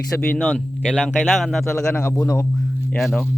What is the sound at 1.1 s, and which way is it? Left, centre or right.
Speech, centre.